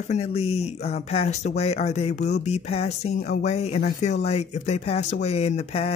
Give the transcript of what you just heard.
Definitely passed away, or they will be passing away. And I feel like if they pass away in the past,